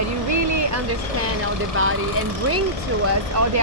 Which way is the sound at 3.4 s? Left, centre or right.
Right.